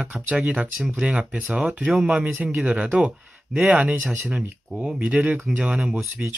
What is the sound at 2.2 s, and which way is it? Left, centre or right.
Speech, right.